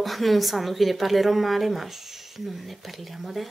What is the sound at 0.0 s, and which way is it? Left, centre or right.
A woman's voice, centre.